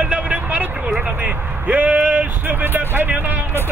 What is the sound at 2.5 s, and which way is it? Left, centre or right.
Speech, right.